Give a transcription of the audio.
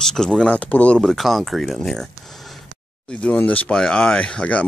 Because we're going to have to put a little bit of concrete in here. Doing this by eye. I got